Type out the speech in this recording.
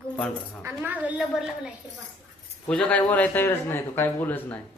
पांढरा, हा. आणि मागं लबर लावला हिरवा. पूजा काय बोलाय तयारच नाही, तो काय बोलच नाही.